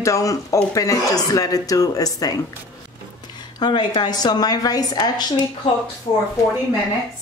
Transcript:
Don't open it, just let it do its thing. All right guys, so my rice actually cooked for 40 minutes.